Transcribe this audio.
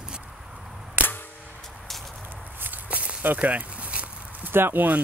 Okay, that one.